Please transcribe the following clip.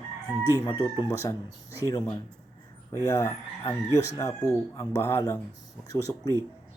Hindi matutumbasan sino man. Kaya ang Diyos na po ang bahalang magsusukli.